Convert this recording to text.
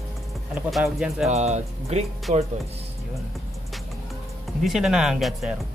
Ano po tawag dyan, sir? Greek tortoise. Yun. Hindi sila naanggat, sir.